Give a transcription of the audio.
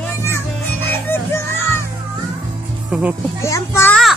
Ayan po.